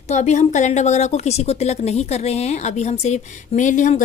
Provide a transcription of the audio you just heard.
तो अभी हम कैलेंडर वगैरह को किसी को तिलक नहीं कर रहे हैं, अभी हम सिर्फ मेनली हम।